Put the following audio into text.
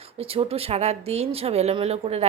ওই ছোটু সারাদিন সব এলোমেলো করে।